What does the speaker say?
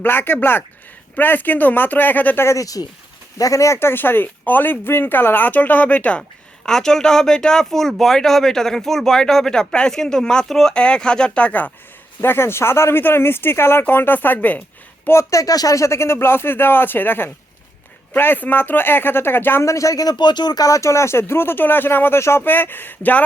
ব্ল্যাকে black, price কিন্তু মাত্র 1000 টাকা দিচ্ছি। দেখেন এই একটা শাড়ি olive green colour, আঁচলটা হবে এটা, আঁচলটা হবে এটা, ফুল বডিটা হবে এটা। দেখেন ফুল বডিটা হবে এটা, প্রাইস কিন্তু মাত্র 1000 টাকা। দেখেন সাদার ভিতরে মিষ্টি কালার কন্ট্রাস্ট থাকবে। প্রত্যেকটা শাড়ির সাথে কিন্তু ব্লাউজ পিস দেওয়া আছে। দেখেন প্রাইস মাত্র 1000 টাকা। জামদানি শাড়ি কিন্তু প্রচুর কালার চলে আসে, দ্রুত চলে আসেন আমাদের শপে যারা।